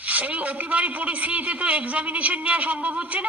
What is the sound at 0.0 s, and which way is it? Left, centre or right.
A man's voice, right.